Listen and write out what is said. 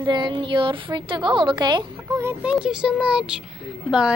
Then you're free to go, okay? Okay, thank you so much. Bye.